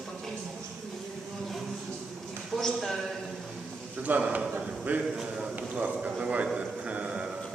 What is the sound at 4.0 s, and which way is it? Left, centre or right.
A man's voice, right.